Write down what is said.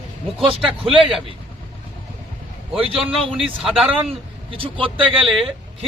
মুখোশটা খুলে যাবে। ওই জন্য উনি সাধারণ কিছু করতে গেলে।